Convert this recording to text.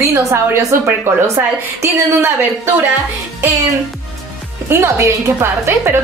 Dinosaurio super colosal. Tienen una abertura en... no diré en qué parte, pero